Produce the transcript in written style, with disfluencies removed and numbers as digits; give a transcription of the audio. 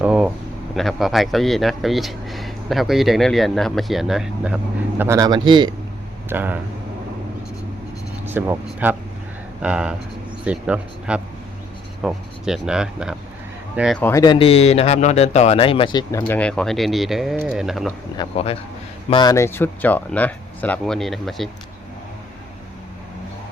โอ้นะครับขออภัยเก้าอี้นะเก้าอี้ นะครับเก้าอี้เด็กนักเรียนนะครับมาเขียนนะครับสภานาวันที่16/10เนาะทับ67นะครับ ยังไงขอให้เดินดีนะครับเนาะเดินต่อนะสมาชิกนะครับยังไงขอให้เดินดีเด้อนะครับเนาะนะครับขอให้มาในชุดเจาะนะสลับงวดนี้นะสมาชิก